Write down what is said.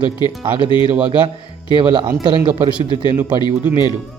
ಆಗದೇ ಇರುವಾಗ ಕೇವಲ ಅಂತರಂಗ ಪರಿಶುದ್ಧತೆಯನ್ನು ಪಡೆಯುವುದು ಮೇಲು.